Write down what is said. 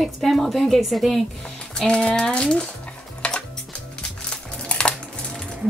Pamela pancakes, I think. And